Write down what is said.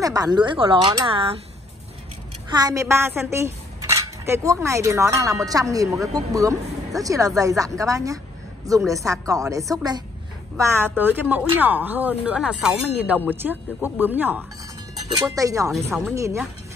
Này bản lưỡi của nó là 23 cm. Cái cuốc này thì nó đang là 100.000 một cái cuốc bướm, rất chi là dày dặn các bác nhé. Dùng để sạc cỏ, để xúc đây. Và tới cái mẫu nhỏ hơn nữa là 60.000 đồng một chiếc, cái cuốc bướm nhỏ. Cái cuốc tây nhỏ thì 60.000 nhá.